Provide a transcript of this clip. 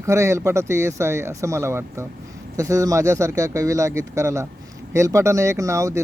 खरं हेलपाटाचं यश आहे असं मला वाटतं. तसेच माझ्यासारख्या कवीला, गीतकाराला हेलपाटाने एक नाव दिलं.